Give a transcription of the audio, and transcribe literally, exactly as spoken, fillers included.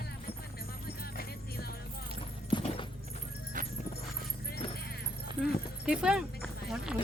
อืมพี่เฟื่อง